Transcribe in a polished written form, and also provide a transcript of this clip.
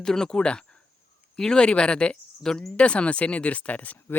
ಇದ್ರೂ ಕೂಡ ಇಳುವರಿ ಬರದೆ ದೊಡ್ಡ ಸಮಸ್ಯೆಯನ್ನು ಎದುರಿಸ್ತಾರೆ.